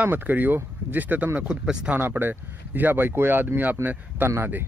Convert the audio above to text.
मत करियो जिससे तुमने खुद पछताना पड़े या भाई कोई आदमी आपने ताना दे।